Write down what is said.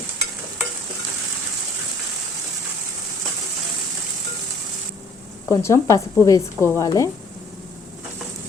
కొంచెం పసుపు వేసుకోవాలి.